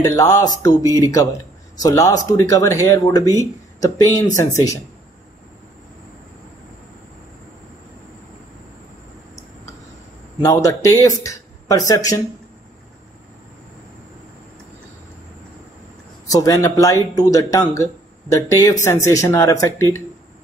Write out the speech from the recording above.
Last to be recovered. So last to recover here would be the pain sensation. Now the taste perception. So when applied to the tongue, the taste sensation are affected.